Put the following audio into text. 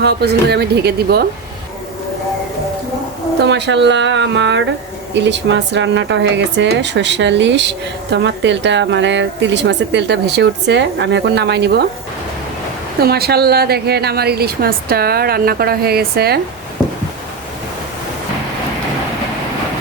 হওয়া পর্যন্ত আমি ঢেকে দিব। তো মাশাআল্লাহ আমার ইলিশ মাছ রান্নাটা হয়ে গেছে, সর্ষে ইলিশ। তো আমার তেলটা মানে ইলিশ মাছের তেলটা ভেসে উঠছে, আমি এখন নামাই নিব। তো মাশাআল্লাহ দেখেন আমার ইলিশ মাছটা রান্না করা হয়ে গেছে।